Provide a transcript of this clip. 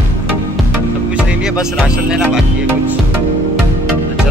सब कुछ ले लिया, बस राशन लेना बाकी है कुछ। तो।